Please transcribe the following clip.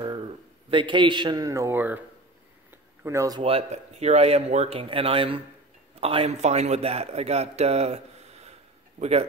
Vacation or who knows what, but here I am working, and I am fine with that. We got